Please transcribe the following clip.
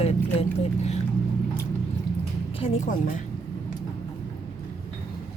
เพลินเพลิน แค่นี้ก่อนมา